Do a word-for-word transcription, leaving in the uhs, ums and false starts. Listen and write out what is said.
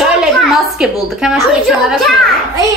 Şöyle bir maske bulduk. Hemen şöyle kenara koyalım.